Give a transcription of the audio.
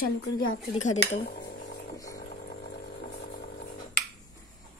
चालू करके आपको दिखा देता हूँ।